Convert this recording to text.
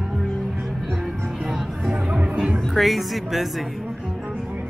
Crazy busy.